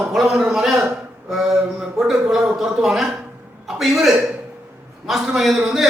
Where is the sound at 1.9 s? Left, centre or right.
Centre.